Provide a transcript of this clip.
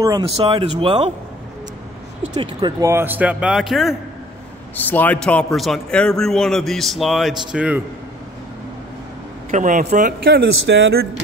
On the side as well. Just take a quick step back here. Slide toppers on every one of these slides too. Come around front, kind of the standard.